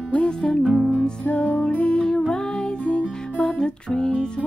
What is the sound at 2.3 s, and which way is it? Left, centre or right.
Music, left.